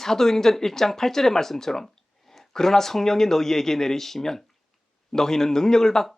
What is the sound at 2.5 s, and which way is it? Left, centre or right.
Speech, centre.